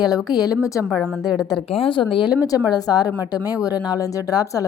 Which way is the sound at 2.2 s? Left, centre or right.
Left.